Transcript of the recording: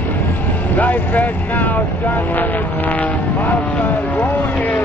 Knife edge now, Johnson bottom side rolling in.